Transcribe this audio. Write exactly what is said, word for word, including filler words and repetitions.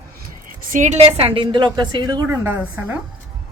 Seedless అండి, ఇందులో ఒక సీడ్ కూడా ఉండదు అసలు.